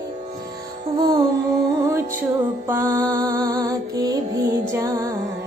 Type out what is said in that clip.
वो मुँह छुपा के भी जाए।